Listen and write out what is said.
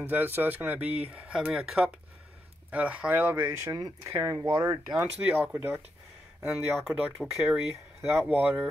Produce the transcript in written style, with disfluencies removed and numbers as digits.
So that's going to be having a cup at a high elevation carrying water down to the aqueduct, and the aqueduct will carry that water.